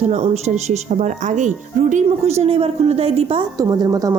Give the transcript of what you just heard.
অনুষ্ঠান শেষ হবার আগেই রুডির মুখোশ যেন এবার খুলে দেয় দীপা। তোমাদের মতামত।